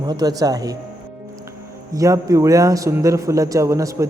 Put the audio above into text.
महत्त्वाचा आहे. या पिवळ्या सुंदर फुलाच्या वनस्पती.